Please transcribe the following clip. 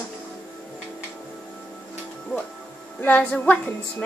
What? There's a weaponsmith.